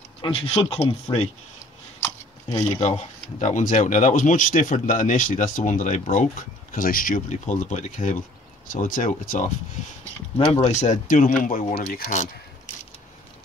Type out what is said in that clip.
And she should come free. There you go. That one's out. Now that was much stiffer than that initially. That's the one that I broke because I stupidly pulled it by the cable. So it's out, it's off. Remember I said do them one by one if you can.